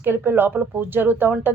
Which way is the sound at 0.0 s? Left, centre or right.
Right.